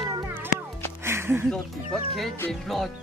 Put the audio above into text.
Txog tim pob kheb ces nplog.